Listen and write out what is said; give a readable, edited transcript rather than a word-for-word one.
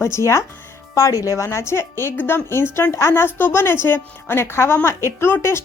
ભજીયા પાડી લેવાના છે. એકદમ ઇન્સ્ટન્ટ આ નાસ્તો બને છે અને ખાવામાં એટલો ટેસ્ટ.